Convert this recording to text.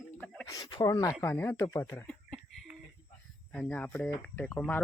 ફોડ નાખવાની હો તો પથરા. અહીંયા આપણે એક ટેકો મારો.